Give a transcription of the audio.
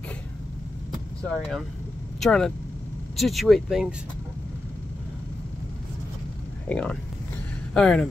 Sorry, I'm trying to situate things. Hang on. All right, I'm